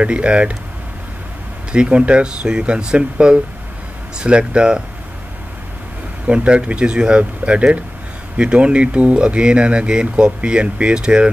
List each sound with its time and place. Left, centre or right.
0.0 s speech: right
1.7 s speech: right
6.2 s speech: right